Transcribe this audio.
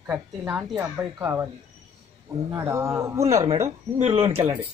కత్తి లాంటి అబ్బాయి కావాలి. ఉన్నాడా? ఉన్నారు మేడం, మీరు లోనికి వెళ్ళండి.